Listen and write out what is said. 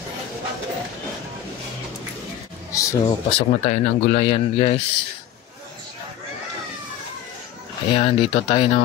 So pasok na tayo ng gulayan guys. Ayan, dito tayo na.